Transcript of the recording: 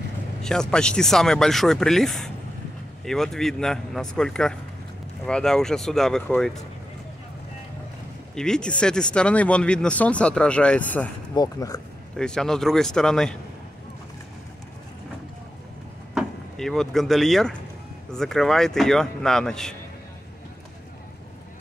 Сейчас почти самый большой прилив. И вот видно, насколько вода уже сюда выходит. И видите, с этой стороны вон видно, солнце отражается в окнах. То есть оно с другой стороны. И вот гондольер закрывает ее на ночь.